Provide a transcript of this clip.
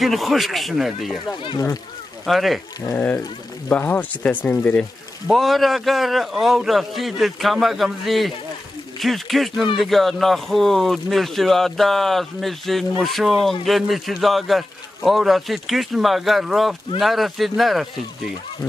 خشک شنه دیگه. آره. بهار چی تصمیم داری؟ بهار اگر آو رسید کمک همزی چیز کشتم دیگه، نخود، مثل عدس، مثل موشونگ، این چیزا اگر آو رسید کشتم، اگر رفت نرسید، نرسید دیگه.